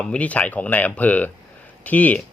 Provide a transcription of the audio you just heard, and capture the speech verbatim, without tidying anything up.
ำวินิจฉัยของนายอำเภอ ที่